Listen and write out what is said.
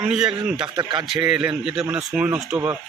আপনি যে একজন ডাক্তার কাজ ছেড়ে এলেন, এটা মানে সময় নষ্ট বা।